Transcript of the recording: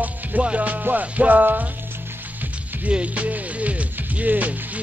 What? Yeah.